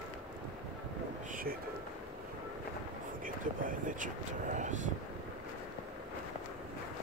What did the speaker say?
Oh shit. Forget to buy electric towers.